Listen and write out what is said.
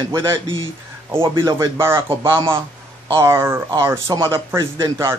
Whether it be our beloved Barack Obama or some other president or